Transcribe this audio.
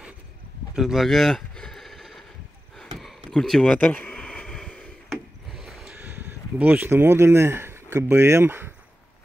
Предлагаю культиватор блочно-модульный КБМ.